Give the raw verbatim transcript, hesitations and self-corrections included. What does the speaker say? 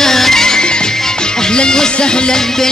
أهلا وسهلا.